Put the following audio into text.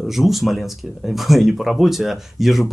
Живу в Смоленске, я не по работе, а езжу.